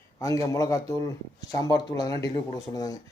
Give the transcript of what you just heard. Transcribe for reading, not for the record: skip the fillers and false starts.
அங்கே மிளகாத்தூள், சாம்பார் தூள் அதெல்லாம் டெலிவரி கொடுக்க சொல்லியிருந்தாங்க.